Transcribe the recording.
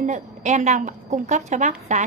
Em đang cung cấp cho bác giá.